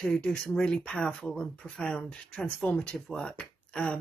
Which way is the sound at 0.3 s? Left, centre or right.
Centre.